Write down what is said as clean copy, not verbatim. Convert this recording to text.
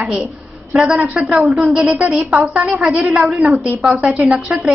आहे. मृग नक्षत्र उलटून गेले तरी पावसाने हजेरी लावली नव्हती. पावसाचे नक्षत्रे.